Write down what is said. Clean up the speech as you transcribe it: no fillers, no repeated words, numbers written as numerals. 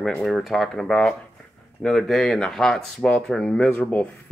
We were talking about another day in the hot, sweltering, miserable.